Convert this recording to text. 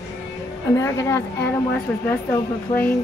American actor Adam West was best known for playing